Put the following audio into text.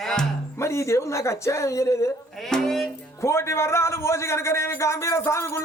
మరి ఈ దేవుడు నాకు అత్యాయం ఇయ్యలేదే. కోటి వర్రాలు పోసి కనుకనేమి గాంభీర స్వామి.